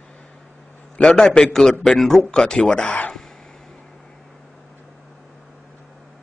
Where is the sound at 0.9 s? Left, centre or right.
Centre.